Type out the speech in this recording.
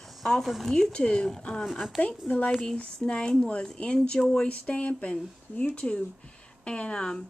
Off of YouTube. I think the lady's name was Enjoy Stampin' YouTube. And